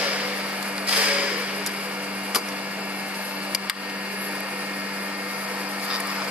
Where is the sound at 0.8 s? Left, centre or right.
Right.